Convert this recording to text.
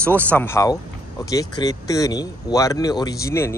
So somehow, okay, kereta ni warna original ni.